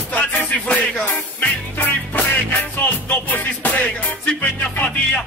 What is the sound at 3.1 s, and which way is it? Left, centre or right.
Music, left.